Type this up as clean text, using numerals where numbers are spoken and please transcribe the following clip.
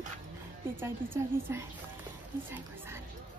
ดีใจ ดีใจ ดีใจ ดีใจว่าซั่น